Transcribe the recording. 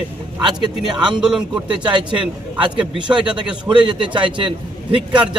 আজকে তিনি আন্দোলন করতে চাইছেন, আজকে বিষয়টা থেকে সরে যেতে চাইছেন। ধিক্কার।